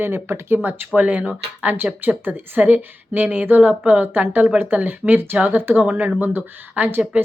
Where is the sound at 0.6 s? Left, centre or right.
Right.